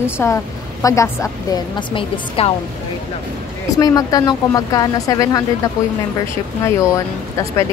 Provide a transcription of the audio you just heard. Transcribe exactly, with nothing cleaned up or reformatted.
Sa pag-gas up din, mas may discount. Mas may magtanong kung magkano, seven hundred na po yung membership ngayon. Tapos pwede